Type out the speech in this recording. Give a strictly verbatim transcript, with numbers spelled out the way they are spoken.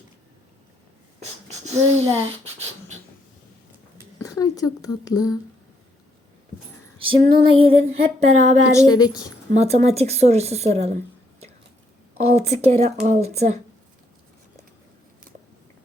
Böyle. Ay çok tatlı. Şimdi ona gelin hep beraber bir Üçledik. matematik sorusu soralım. altı kere altı.